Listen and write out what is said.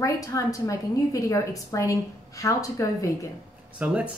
Great time to make a new video explaining how to go vegan. So let's